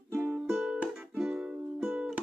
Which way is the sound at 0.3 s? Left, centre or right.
Centre.